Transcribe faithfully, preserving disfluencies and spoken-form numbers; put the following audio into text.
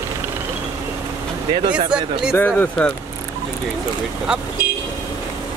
दे दो सर, दे दो। दे दो सर। आप।